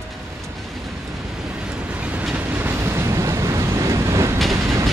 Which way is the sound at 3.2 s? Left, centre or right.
Right.